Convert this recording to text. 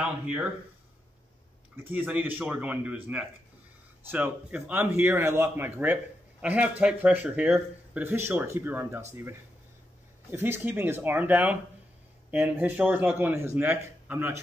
Down here, the key is I need his shoulder going into his neck. So if I'm here and I lock my grip, I have tight pressure here, but if his shoulder, keep your arm down, Steven. If he's keeping his arm down and his shoulder's not going to his neck, I'm not.